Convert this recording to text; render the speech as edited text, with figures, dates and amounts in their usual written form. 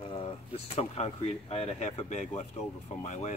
This is some concrete. I had a half a bag left over from my last.